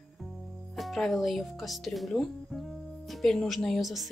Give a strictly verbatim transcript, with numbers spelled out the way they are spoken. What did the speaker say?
Отправила ее в кастрюлю. Теперь нужно ее засыпать.